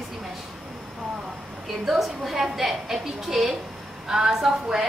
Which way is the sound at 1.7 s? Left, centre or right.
Centre.